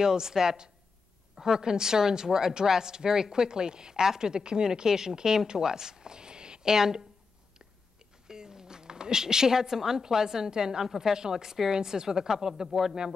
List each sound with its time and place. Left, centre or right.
0.0 s a woman's voice: right
8.3 s a woman's voice: right
12.6 s speech: centre